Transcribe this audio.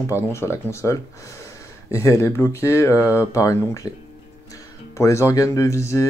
Pardon, sur la console, et elle est bloquée par une longue clé. Pour les organes de visée,